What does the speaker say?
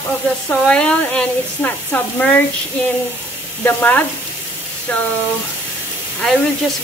Of the soil and it's not submerged in the mud. So I will just